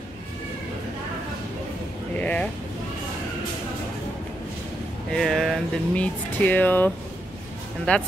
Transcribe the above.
Yeah. And the meat till, and that's